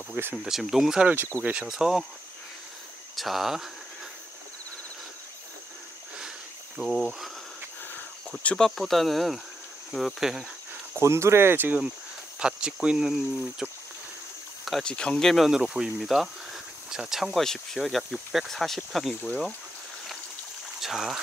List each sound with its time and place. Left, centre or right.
0.1 s speech: right
0.5 s speech: centre
3.2 s speech: centre
6.8 s speech: centre
8.4 s speech: centre
8.6 s speech: centre
11.0 s speech: right
12.4 s speech: centre
14.6 s insect: centre
14.9 s speech: centre
20.8 s speech: centre